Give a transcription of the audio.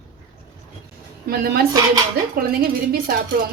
நம்ம இந்த மாதிரி செய்யும் போது குழந்தைங்க விரும்பி சாப்பிடுவாங்க.